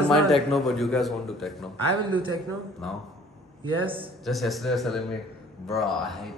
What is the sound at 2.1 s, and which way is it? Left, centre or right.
Speech, centre.